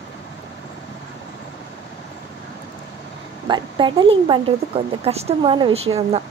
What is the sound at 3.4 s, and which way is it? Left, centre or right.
Speech, centre.